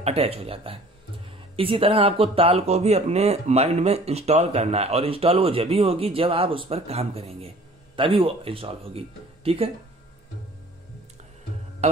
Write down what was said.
Attach हो जाता है। इसी तरह आपको ताल को भी अपने माइंड में इंस्टॉल करना है, और इंस्टॉल वो जब भी होगी जब आप उस पर काम करेंगे, तभी वो इंस्टॉल होगी, ठीक है। अब।